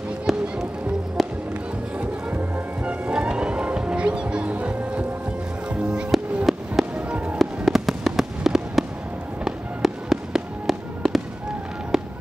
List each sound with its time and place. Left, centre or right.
0.3 s music: centre
2.0 s music: right
6.5 s fireworks: centre
7.1 s music: centre
7.3 s fireworks: centre
11.9 s music: centre